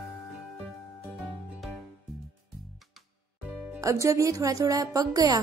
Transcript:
अब जब ये थोड़ा थोड़ा पक गया।